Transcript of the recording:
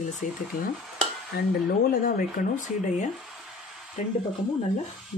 இதில் சேர்த்துக்கலாம். அண்ட் லோவில் தான் வைக்கணும் சீடையை. ரெண்டு பக்கமும் நல்லா.